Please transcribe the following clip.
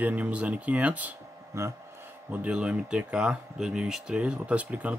Nimbus N500, né? Modelo MTK 2023. Vou estar explicando.